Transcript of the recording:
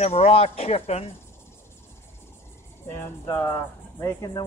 Them raw chicken and making them.